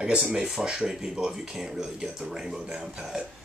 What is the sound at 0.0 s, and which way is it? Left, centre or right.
Speech, centre.